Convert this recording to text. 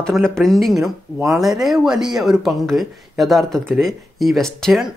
മാത്രമല്ല പ്രിൻറ്റിങ്ങിനും വളരെ വലിയ ഒരു പങ്ക് യഥാർത്ഥത്തിൽ ഈ വെസ്റ്റേൺ